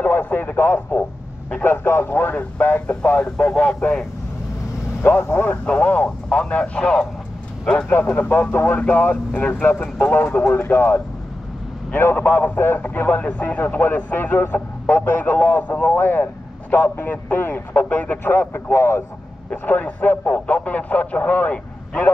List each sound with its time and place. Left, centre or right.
0.0 s a man's voice: left
5.3 s speech: left
5.7 s speech: left
6.6 s a man's voice: centre
8.1 s a man's voice: left
10.5 s a man's voice: left
13.2 s a man's voice: left
18.2 s speech: left
19.6 s speech: left